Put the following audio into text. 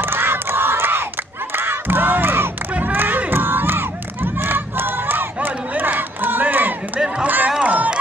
Thôi, đứng lên ạ, đứng lên, đứng lên khóc kéo.